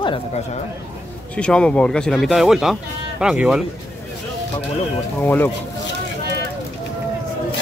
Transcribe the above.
Cuadras acá ya, ¿eh? Sí, ya vamos por casi la mitad de vuelta, ¿eh? Tranqui igual. Va como loco. Va como loco.